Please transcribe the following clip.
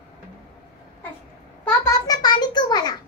पापा, आपने पानी क्यों भरा?